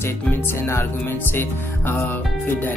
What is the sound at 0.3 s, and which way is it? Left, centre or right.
Speech, left.